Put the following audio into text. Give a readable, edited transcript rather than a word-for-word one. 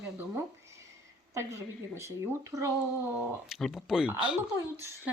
Wiadomo. Także widzimy się jutro. Albo pojutrze. Albo pojutrze.